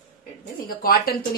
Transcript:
நீங்க காட்டன் துணி.